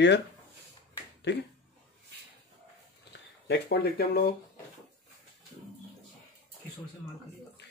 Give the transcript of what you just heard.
Clear? ठीक है, next point देखते हैं हम लोग। किशोर से माल खरीदा।